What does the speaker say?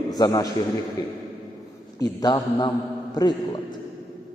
За наші гріхи і дав нам приклад.